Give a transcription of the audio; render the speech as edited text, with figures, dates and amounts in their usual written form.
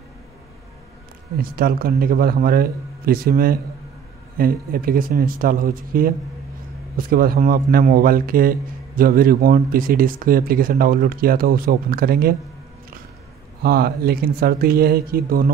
Install करने के बाद हमारे पीसी में एप्लीकेशन इंस्टॉल हो चुकी है। उसके बाद हम अपने मोबाइल के जो अभी rebound PC disk application download किया था उसे ओपन करेंगे। हाँ, लेकिन शर्त यह है कि दोनों।